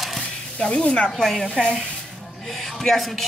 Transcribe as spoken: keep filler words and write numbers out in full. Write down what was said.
Y'all, we was not playing, okay? We got some.